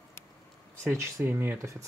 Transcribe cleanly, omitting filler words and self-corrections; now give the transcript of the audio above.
Все часы имеют официальный.